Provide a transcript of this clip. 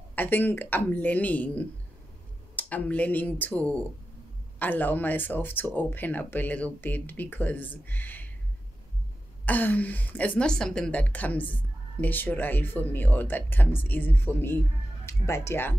I think I'm learning to allow myself to open up a little bit, because it's not something that comes natural for me or that comes easy for me. But yeah.